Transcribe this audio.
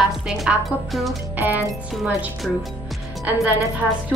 Lasting, aquaproof, and smudge proof. And then it has two